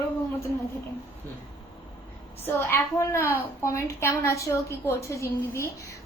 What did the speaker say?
মতন হয়ে থাকে। সো এখন কমেন্ট, কেমন আছো, কি করছো জিন দিদি?